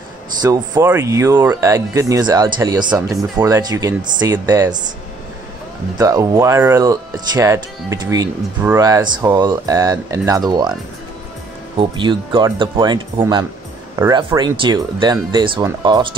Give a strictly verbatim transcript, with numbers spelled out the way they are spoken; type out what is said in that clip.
So for your uh, good news, I'll tell you something. Before that, you can see this, the viral chat between Bryce Hall and another one. Hope you got the point whom I'm referring to. Then this one, Austin.